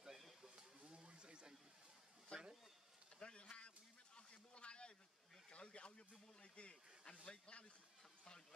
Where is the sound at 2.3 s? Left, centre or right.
Left.